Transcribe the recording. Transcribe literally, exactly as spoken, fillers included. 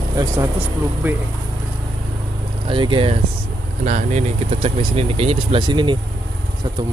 F satu sepuluh B. Ayo guys. Nah ini nih kita cek di sini nih, kayaknya di sebelah sini nih. Satu.